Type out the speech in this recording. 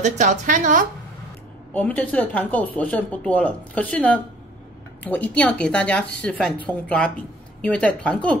我的早餐哦，我们这次的团购所剩不多了，可是呢，我一定要给大家示范葱抓饼，因为在团购。